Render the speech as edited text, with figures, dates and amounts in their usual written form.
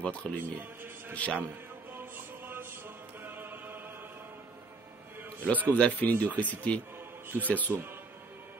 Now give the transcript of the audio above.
Votre lumière. Jamais. Et lorsque vous avez fini de réciter tous ces psaumes,